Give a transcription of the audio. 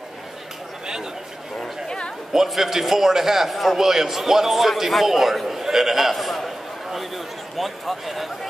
154 and a half for Williams. 154 and a half. All you do is just one and then.